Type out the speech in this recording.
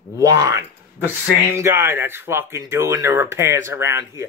Juan, the same guy that's fucking doing the repairs around here.